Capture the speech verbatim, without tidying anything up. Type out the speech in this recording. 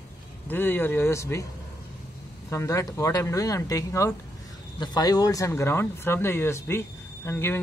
This is your U S B. From that, what I'm doing, I'm taking out the five volts and ground from the U S B and giving.